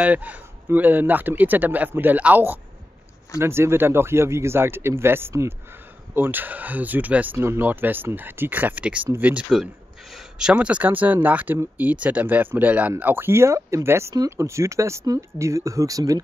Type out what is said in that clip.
Nach dem EZMWF-Modell auch. Und dann sehen wir dann doch hier, wie gesagt, im Westen und Südwesten und Nordwesten die kräftigsten Windböen. Schauen wir uns das Ganze nach dem EZMWF-Modell an. Auch hier im Westen und Südwesten die höchsten